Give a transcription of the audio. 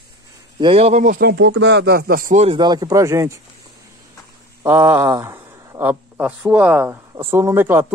E aí ela vai mostrar um pouco das flores dela aqui pra gente. A sua nomenclatura.